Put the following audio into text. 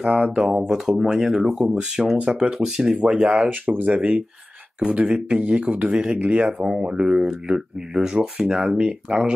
Dans votre moyen de locomotion. Ça peut être aussi les voyages que vous avez, que vous devez payer, que vous devez régler avant le jour final. Mais